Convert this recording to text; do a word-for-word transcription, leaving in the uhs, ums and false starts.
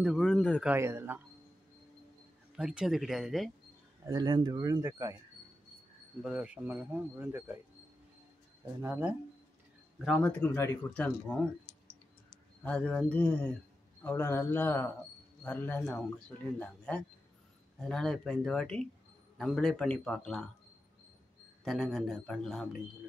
இந்த விழுந்த காய் அதெல்லாம் பறித்தது கிடையாது, அதுலேருந்து விழுந்த காய், ஐம்பது வருஷம் விழுந்த காய். அதனால் கிராமத்துக்கு முன்னாடி கொடுத்து அனுப்புவோம். அது வந்து அவ்வளோ நல்லா வரலன்னு அவங்க சொல்லியிருந்தாங்க. அதனால் இப்போ இந்த வாட்டி நம்மளே பண்ணி பார்க்கலாம், தென்னங்கன்று பண்ணலாம் அப்படின்னு சொல்லி.